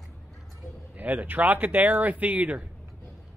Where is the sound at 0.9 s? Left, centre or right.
Right.